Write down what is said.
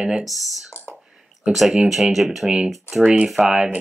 Minutes. Looks like you can change it between 3, 5, and